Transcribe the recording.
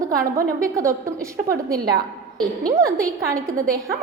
കാണുമ്പോൾ നവ്യക്ക് അതൊട്ടും ഇഷ്ടപ്പെടുന്നില്ല. നിങ്ങൾ എന്താ ഈ കാണിക്കുന്നത്? ആ